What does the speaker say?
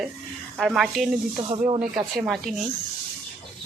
আর মাটি এনে দিতে হবে, অনেক আছে মাটি নেই।